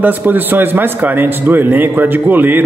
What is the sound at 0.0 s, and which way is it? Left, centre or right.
A man's voice, right.